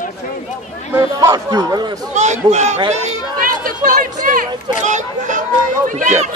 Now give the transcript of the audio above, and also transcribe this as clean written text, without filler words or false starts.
Man, fuck you. Move, man. We got